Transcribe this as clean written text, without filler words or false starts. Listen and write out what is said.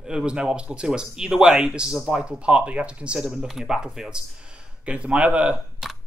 There was no obstacle to us. Either way, this is a vital part that you have to consider when looking at battlefields. Going through my other